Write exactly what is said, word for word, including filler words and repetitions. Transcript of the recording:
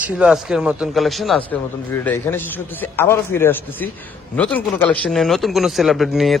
ছিল আজকের মতন কালেকশন। আজকের মতন ভিডিওটা এখানে শেষ করতেছি। আবারও ফিরে আসতেছি নতুন কোনো কালেকশন নিয়ে, নতুন কোনো সেলিব্রেট নিয়ে।